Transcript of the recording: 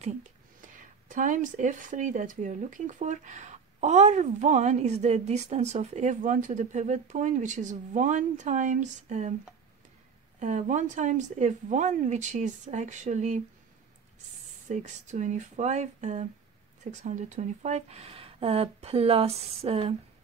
Thing, times F3 that we are looking for. R1 is the distance of F1 to the pivot point, which is 1 times F1, which is actually 625 plus.